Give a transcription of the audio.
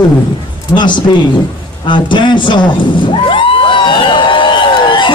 Must be a dance-off.